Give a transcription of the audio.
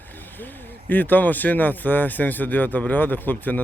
І та машина, це 79-та бригада, хлопці.